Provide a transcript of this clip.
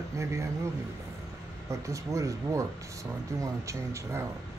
Maybe I will do that. But this wood is warped, so I do want to change it out.